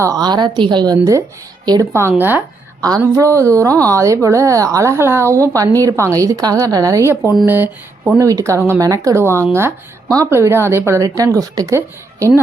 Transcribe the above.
ஆரத்திகள் வந்து எடுப்பாங்க. அவ்வளோ தூரம் அதே போல் அழகழகாகவும் பண்ணியிருப்பாங்க. இதுக்காக நிறைய பொண்ணு வீட்டுக்காரவங்க மெனக்கெடுவாங்க. மாப்பிள்ளை வீடும் அதே போல் ரிட்டன் கிஃப்ட்டுக்கு என்ன.